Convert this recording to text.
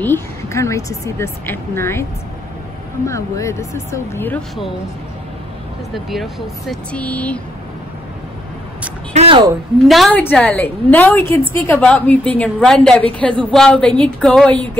I can't wait to see this at night. Oh my word, this is so beautiful. This is the beautiful city. Now, darling, now we can speak about me being in Rwanda because wow, when you go, you